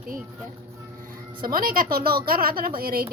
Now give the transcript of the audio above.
Tika. So mo na ikatulo karon ato na pang i-ready.